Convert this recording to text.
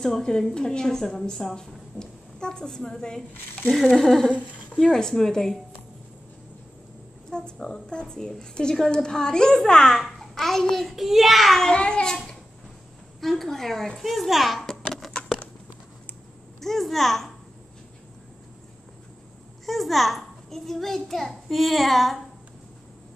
Looking at pictures of himself. That's a smoothie. You're a smoothie. That's full. That's you. Did you go to the party? Who's that? Eric. Yes. Eric. Uncle Eric. Who's that? Who's that? Who's that? It's winter. Yeah.